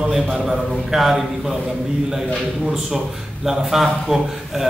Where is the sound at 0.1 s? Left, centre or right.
Centre.